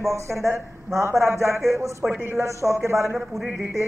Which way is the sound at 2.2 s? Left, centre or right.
Right.